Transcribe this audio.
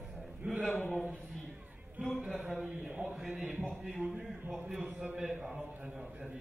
Nous avons donc ici toute la famille entraînée et portée au nu, portée au sommet par l'entraîneur Xavier.